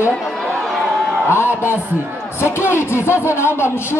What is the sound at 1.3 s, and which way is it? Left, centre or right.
A man's voice, left.